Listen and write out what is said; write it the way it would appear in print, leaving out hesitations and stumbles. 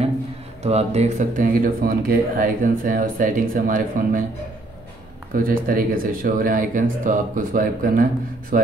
तो आप देख सकते हैं कि जो फ़ोन के आइकन्स हैं और सेटिंग्स हमारे फ़ोन में कुछ इस तरीके से शो हो रहे हैं आइकन्स। तो आपको स्वाइप करना है।